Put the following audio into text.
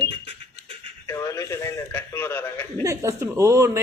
ஒரு நிமிஷம் லைன்ல கஸ்டமர் வராங்க. என்ன கஸ்டமர்? ஓ.